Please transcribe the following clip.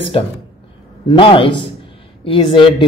System. Noise is a